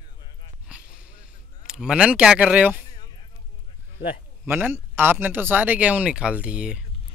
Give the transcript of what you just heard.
मनन क्या कर रहे हो? ले। मनन आपने तो सारे गेहूं निकाल दिए।